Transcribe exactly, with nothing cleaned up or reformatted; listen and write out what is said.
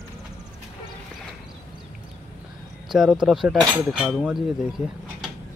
चारों तरफ से ट्रैक्टर दिखा दूंगा जी, ये देखिए।